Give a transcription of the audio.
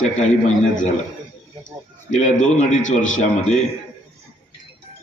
काही महिन्यात झाला. गेल्या 2-2.5 वर्षामध्ये.